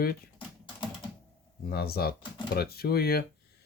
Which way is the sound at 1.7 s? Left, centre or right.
Left.